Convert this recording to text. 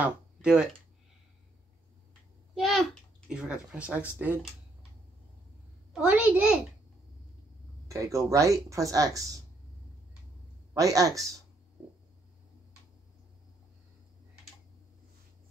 Do it. Yeah. You forgot to press X, dude. What I did. Okay, go right, press X. Right X.